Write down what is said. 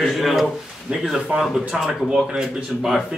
You know, niggas are find a Botanica walking that bitch and buy